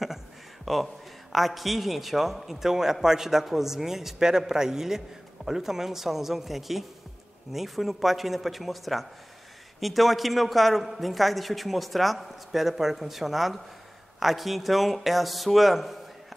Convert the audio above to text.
Ó, aqui, gente, ó, então é a parte da cozinha, espera pra ilha. Olha o tamanho do salãozão que tem aqui. Nem fui no pátio ainda pra te mostrar. Então aqui, meu caro, vem cá, deixa eu te mostrar. Espera para ar-condicionado. Aqui, então, é a sua